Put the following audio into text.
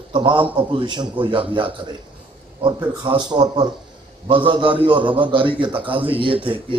तमाम अपोजिशन को यकजा करे। और फिर ख़ास तौर पर वज़ादारी और रवादारी के तकाज़े ये थे कि।